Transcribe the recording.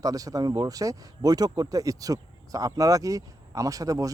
তাদের সাথে আমি বসে বৈঠক করতে ইচ্ছুক। তো আপনারা কি আমার সাথে বসে?